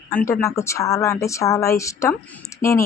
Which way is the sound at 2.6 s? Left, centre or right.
Left.